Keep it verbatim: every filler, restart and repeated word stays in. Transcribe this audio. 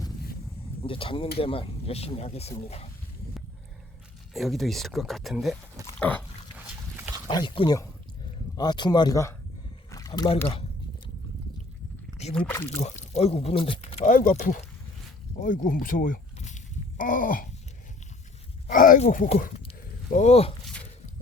이제 잡는 데만 열심히 하겠습니다. 여기도 있을 것 같은데, 아, 아 있군요. 아, 두 마리가, 한 마리가 입을 풀고, 어이구 무는데, 아이고 아프, 아이고 무서워요. 아, 아이고 보고, 어.